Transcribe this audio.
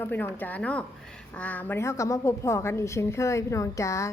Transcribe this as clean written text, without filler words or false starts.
พี่น้องจ๋าเนาะ วันนี้เฮาก็มาพบพ้อกันอีกเช่นเคยพี่น้องจ๋า